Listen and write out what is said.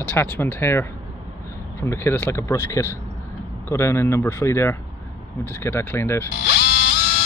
Attachment here from the kit, it's like a brush kit. Go down in number 3 there. We'll just get that cleaned out.